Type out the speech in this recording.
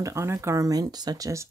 On a garment such as